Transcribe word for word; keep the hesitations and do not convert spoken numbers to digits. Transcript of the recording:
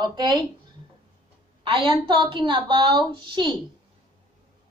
Okay? I am talking about she.